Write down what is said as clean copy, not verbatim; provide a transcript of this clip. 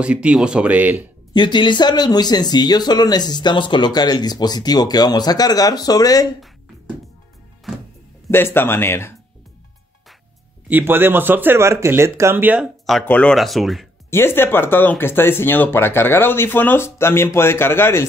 Dispositivo sobre él. Y utilizarlo es muy sencillo, solo necesitamos colocar el dispositivo que vamos a cargar sobre él. De esta manera. Y podemos observar que el LED cambia a color azul. Y este apartado, aunque está diseñado para cargar audífonos, también puede cargar el